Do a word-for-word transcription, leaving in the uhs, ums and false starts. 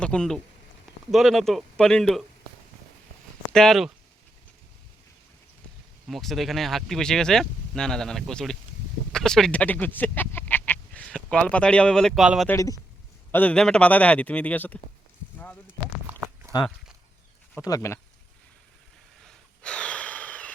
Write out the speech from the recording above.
পদকুণ্ডু ধরে না তো, পনেরো তেরো। মোকসে তো এখানে হাঁকতি বসে গেছে। না না না না, কচুরি কচুরি ডাটি খুঁজছে। কল পাতাড়ি হবে বলে কল পাতাড়ি দি। আচ্ছা দিদি, আমি একটা পাতা দেখা দিই, তুমি এদিকে সাথে। হ্যাঁ, অত লাগবে না।